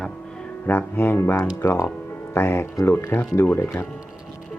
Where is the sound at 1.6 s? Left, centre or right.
Left.